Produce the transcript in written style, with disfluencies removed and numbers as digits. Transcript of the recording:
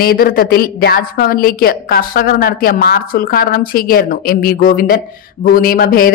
നേതൃത്വത്തിൽ രാജ്ഭവനിലേക്ക് കർഷകർ നടത്തിയ മാർച്ച് ഉദ്ഘാടനം ചെയ്യുകയായിരുന്നു MV Govindan. ഭൂനിയമ.